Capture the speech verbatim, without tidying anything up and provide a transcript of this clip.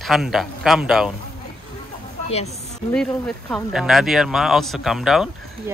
ঠান্ডা, calm down. Yes, little bit calm down. And নাদিয়ার মা also calm down.